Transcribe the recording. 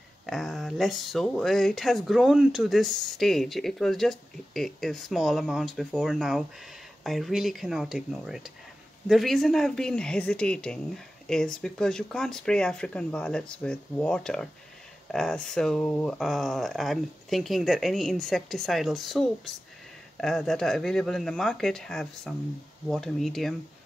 Less so. It has grown to this stage. It was just small amounts before. Now I really cannot ignore it. The reason I've been hesitating is because you can't spray African violets with water. So I'm thinking that any insecticidal soaps that are available in the market have some water medium.